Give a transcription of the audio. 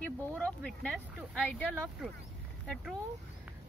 He bore of witness to ideal of truth. The true.